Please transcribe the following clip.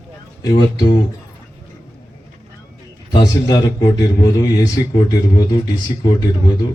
ಇವತ್ತು ತಹಸೀಲ್ದಾರ್ ಕೋರ್ಟ್ ಇರ್ಬೋದು, AC court ಇರ್ಬೋದು, DC court ಇರ್ಬೋದು.